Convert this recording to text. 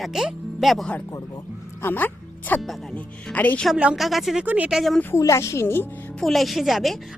ব্যবহার করব আমার ছাদ বাগানে। আর এইসব লঙ্কা গাছে দেখুন, এটা যেমন ফুল আসেনি, ফুল এসে যাবে।